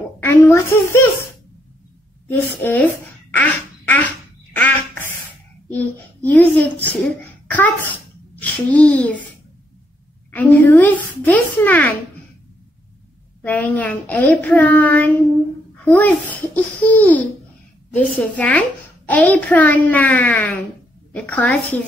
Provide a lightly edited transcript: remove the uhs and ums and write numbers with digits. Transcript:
And what is this? This is a axe. We use it to cut trees. And who is this man? Wearing an apron. Who is he? This is an apron man because he's